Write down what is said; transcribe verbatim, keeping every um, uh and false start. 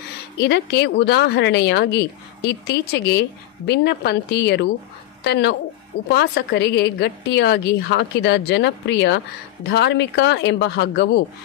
ಇದಕ್ಕೆ ಉದಾಹರಣೆಯಾಗಿ ಇತ್ತೀಚೆಗೆ ಭಿನ್ನಪಂಥೀಯರು ತನ್ನ ಉಪಾಸಕರಿಗೆ ಗಟ್ಟಿಯಾಗಿ ಹಾಕಿದ ಜನಪ್ರಿಯ ಧಾರ್ಮಿಕ ಎಂಬ ಹಗ್ಗವು.